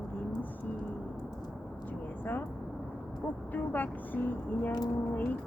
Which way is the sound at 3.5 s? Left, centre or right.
Left.